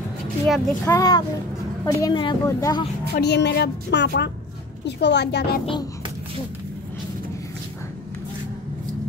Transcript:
ये अब देखा है आपने। और ये मेरा पौधा है और ये मेरा पापा, इसको वाजा कहते हैं।